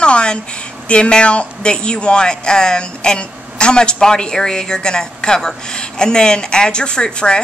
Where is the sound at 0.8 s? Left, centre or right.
Left.